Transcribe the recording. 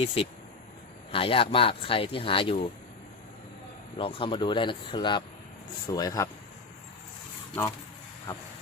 20 หายากมากใครที่หาอยู่ ลองเข้ามาดูได้นะครับ สวยครับ เนาะครับ